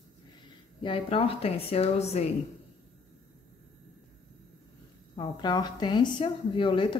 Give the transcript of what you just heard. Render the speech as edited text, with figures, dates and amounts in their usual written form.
E aí, pra hortênsia, eu usei, ó, pra hortênsia, violeta.